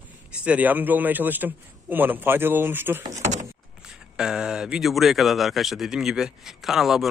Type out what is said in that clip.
Sizlere yardımcı olmaya çalıştım. Umarım faydalı olmuştur. Video buraya kadar da arkadaşlar, dediğim gibi kanala abone